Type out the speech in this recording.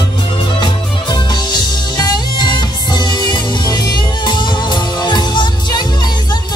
Để em xin yêu, đừng oán trách hay giận.